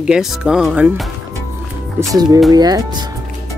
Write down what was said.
Guests gone. This is where we at.